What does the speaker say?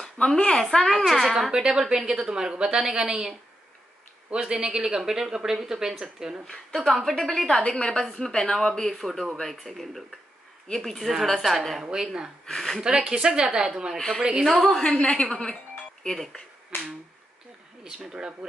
Mummy ऐसा नहीं है, अच्छे से कंफर्टेबल पहन के तो तुम्हारे को बताने का नहीं है, पोज देने के लिए कंफर्टेबल कपड़े भी तो पहन सकते हो ना। तो कंफर्टेबल ही था। देख मेरे पास इसमें पहना हुआ भी एक फोटो होगा, एक सेकंड रुक। ये पीछे से थोड़ा सा आता है, वही ना, थोड़ा खिसक जाता है तुम्हारे कपड़े। नो नहीं मम्मी, ये देख। चलो इसमें थोड़ा पूरा।